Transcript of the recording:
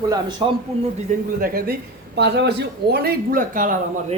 বলে আমি সম্পূর্ণ ডিজাইনগুলো দেখা দিই, পাশাপাশি অনেকগুলো কালার আমার।